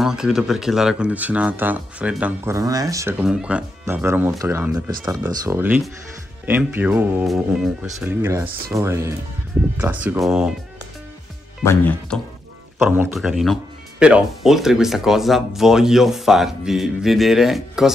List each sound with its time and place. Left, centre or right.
0.0 s speech: centre
11.6 s speech: centre
12.8 s speech: centre